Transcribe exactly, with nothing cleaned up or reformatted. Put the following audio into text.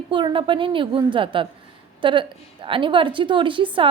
पूर्णपणे निघून जातात. तर आणि वरची थोडीशी सा.